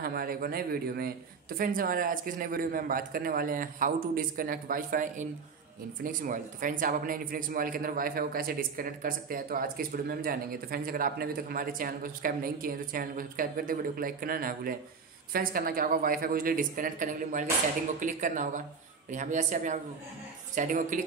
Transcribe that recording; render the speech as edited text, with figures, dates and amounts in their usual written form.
हमारे को नए वीडियो में। तो फ्रेंड्स, हमारे आज के इस नए वीडियो में हम बात करने वाले हैं how to disconnect WiFi in Infinix mobile. तो फ्रेंड्स, आप अपने इन्फिनिक्स मोबाइल के अंदर वाईफाई को कैसे डिस्कनेक्ट कर सकते हैं, तो आज के इस वीडियो में हम जानेंगे। तो फ्रेंड्स, अगर आपने अभी तक हमारे चैनल को सब्सक्राइब नहीं किए हैं तो चैनल को सब्सक्राइब करते वीडियो को लाइक करना ना भूलें। फ्रेंड्स, करना क्या होगा, वाईफाई को इसलिए डिस्कनेक्ट करने के लिए मोबाइल के सेटिंग को क्लिक करना होगा। और यहाँ पे जैसे आप यहाँ सेटिंग को क्लिक